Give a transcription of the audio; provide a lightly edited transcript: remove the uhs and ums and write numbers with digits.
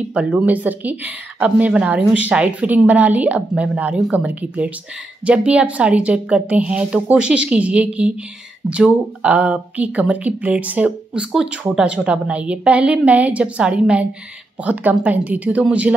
पल्लू measure की। अब मैं बना रही हूँ साइड फिटिंग बना ली, अब मैं बना रही हूँ कमर की प्लेट्स। जब भी आप साड़ी ड्रेप करते हैं तो कोशिश कीजिए कि जो आपकी कमर की प्लेट्स है उसको छोटा छोटा बनाइए। पहले मैं जब साड़ी मैं बहुत कम पहनती थी तो मुझे